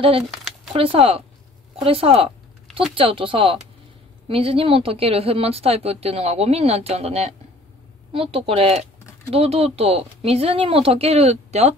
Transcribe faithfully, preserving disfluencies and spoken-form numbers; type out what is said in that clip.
で、これさ、これさ、取っちゃうとさ、水にも溶ける粉末タイプっていうのがゴミになっちゃうんだね。もっとこれ、堂々と水にも溶けるってあっ